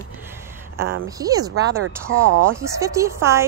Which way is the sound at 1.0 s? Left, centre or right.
Centre.